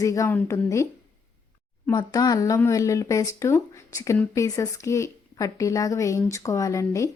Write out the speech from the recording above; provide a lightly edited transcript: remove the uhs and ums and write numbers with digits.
ఈజీగా ఉంటుంది. మొత్తం అల్లం వెల్లుల్లి పేస్టు చికెన్ పీసెస్కి పట్టీలాగా వేయించుకోవాలండి.